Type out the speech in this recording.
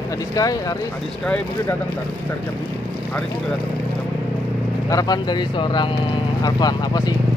Adi Sky, Aris? Adi Sky mungkin datang ntar sekitar jam 7. Aris juga datang. Harapan dari seorang Arfan apa sih?